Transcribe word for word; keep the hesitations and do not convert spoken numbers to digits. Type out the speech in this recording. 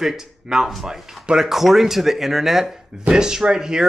Mountain bike. But according to the internet, this right here